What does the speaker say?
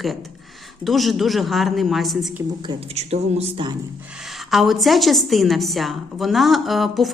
Дуже-дуже гарний майсенський букет в чудовому стані. А оця частина вся, вона по